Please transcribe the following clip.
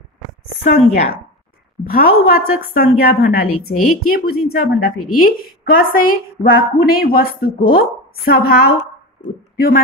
संज्ञा। भाववाचक संज्ञा भन्नाले चाहिँ के बुझिन्छ भन्दाखेरि कसै वा कुनै वस्तुको स्वभाव, त्यो।